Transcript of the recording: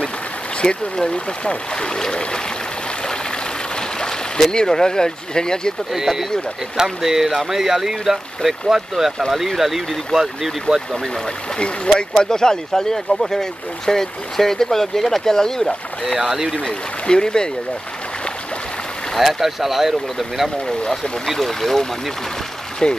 130.000 pescados. Sí. De libras, o sea, serían 130.000 libras. Están de la media libra, tres cuartos, y hasta la libra, libra y cuarto también los hay. ¿Y cuándo sale? ¿Sale? ¿Cómo se vende cuando lleguen aquí a la libra? A la libra y media. Libra y media, ya. Allá está el saladero que lo terminamos hace poquito, que quedó magnífico. Sí.